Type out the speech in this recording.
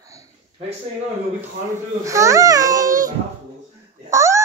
Next thing you know, he'll be climbing through the boards and going in the baffles.